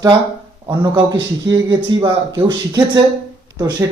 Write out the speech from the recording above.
অন্য কাউকে শিখিয়ে গেছি বা কেউ শিখেছে, তো।